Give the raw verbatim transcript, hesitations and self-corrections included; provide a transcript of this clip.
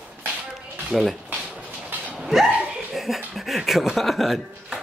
Dale. Come on.